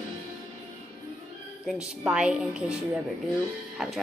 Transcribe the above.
Then just buy it in case you ever do have a